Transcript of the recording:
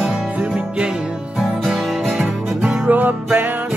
Soon began. Leroy Brown.